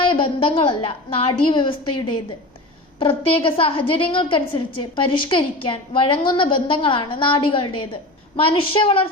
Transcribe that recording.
ബന്ധങ്ങളല്ല നാഡീവ്യവസ്ഥയുടേത്. പ്രത്യേക സാഹചര്യങ്ങൾക്കനുസരിച്ച് പരിഷ്കരിക്കാൻ വഴങ്ങുന്ന ബന്ധങ്ങളാണ് നാഡികളുടേത്. മനുഷ്യ.